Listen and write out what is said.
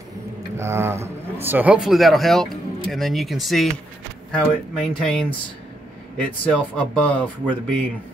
So hopefully that'll help. And then you can see how it maintains itself above where the beam.